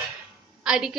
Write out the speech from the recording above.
அடிக்க.